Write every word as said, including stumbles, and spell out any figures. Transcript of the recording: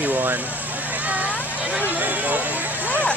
One.